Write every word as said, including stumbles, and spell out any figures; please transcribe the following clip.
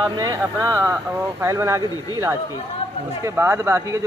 आपने अपना वो फाइल बना के दी थी इलाज की, उसके बाद बाकी के जो।